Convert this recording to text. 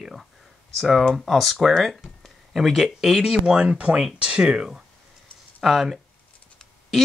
So I'll square it, and we get 81.2.